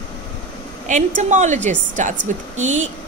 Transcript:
Entomologist starts with E.